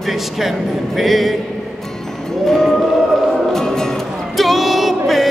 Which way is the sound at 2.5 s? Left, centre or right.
Centre.